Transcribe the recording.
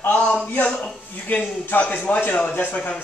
Yeah, you can talk as much and I'll adjust my conversation.